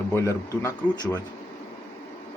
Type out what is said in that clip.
Бойлер буду накручувати.